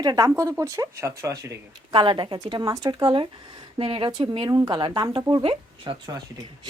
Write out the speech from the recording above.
এটার দাম কত পড়ছে? 780 টাকা। কালার দেখাচ্ছি, এটা মাস্টার্ড কালার, দেন এটা হচ্ছে মেরুন কালার। দামটা পড়বে 780 টাকা।